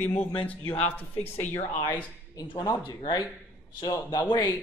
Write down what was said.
Movements, you have to fixate your eyes into an object, right? So that way,